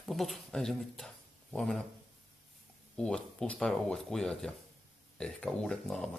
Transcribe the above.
Mut ei se mitään. Huomenna uusi päivä, uudet kujeet ja ehkä uudet naamat.